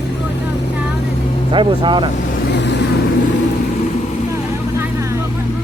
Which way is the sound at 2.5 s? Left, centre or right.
Left.